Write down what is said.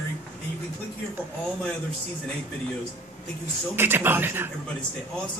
And you can click here for all my other Season 8 videos. Thank you so much for watching. Everybody stay awesome.